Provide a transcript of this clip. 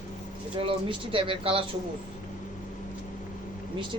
এটা হলো মিষ্টি টাইপের কালার, সবুজ মিষ্টি।